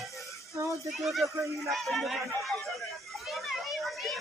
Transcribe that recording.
हाँ, देखो देखो।